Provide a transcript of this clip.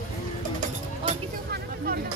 और किसी को खाना?